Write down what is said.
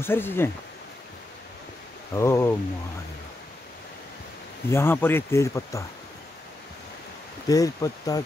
सारी चीजें। ओ my, यहाँ पर ये तेज पत्ता, तेज पत्ता।